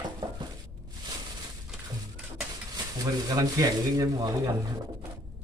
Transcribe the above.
ของเพิ่นกำลังแกงขึ้นยังหมอคือกัน